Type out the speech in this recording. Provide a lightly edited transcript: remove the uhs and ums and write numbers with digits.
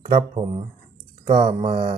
ครับผม ก็มา